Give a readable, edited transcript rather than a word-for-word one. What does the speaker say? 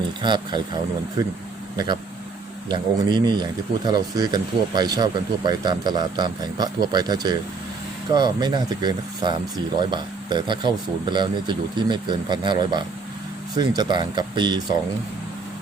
มีคราบไข่ขาวนวลขึ้นนะครับ อย่างองค์นี้นี่อย่างที่พูดถ้าเราซื้อกันทั่วไปเช่ากันทั่วไปตามตลาดตามแผงพระทั่วไปถ้าเจอ ก็ไม่น่าจะเกิน300-400 บาท แต่ถ้าเข้าศูนย์ไปแล้วเนี่ยจะอยู่ที่ไม่เกิน1,500 บาท ซึ่งจะต่างกับปี